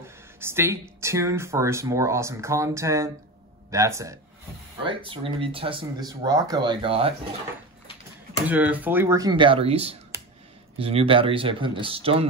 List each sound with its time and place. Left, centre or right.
0.0 s speech: centre
8.5 s speech: centre